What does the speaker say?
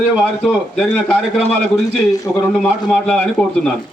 వారితో జరిగిన కార్యక్రమాల గురించి ఒక రెండు మాటలు మాట్లాడాలని కోరుతున్నాను.